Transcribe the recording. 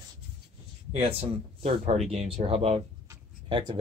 You got some third-party games here. How about Activision?